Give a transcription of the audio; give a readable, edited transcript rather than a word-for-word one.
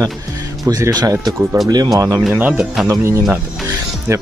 Пусть решает такую проблему, оно мне надо, оно мне не надо. Я